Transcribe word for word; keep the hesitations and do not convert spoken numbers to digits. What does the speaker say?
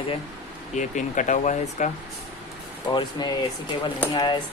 है, ये पिन कटा हुआ है इसका, और इसमें एसी केबल नहीं आया। इस।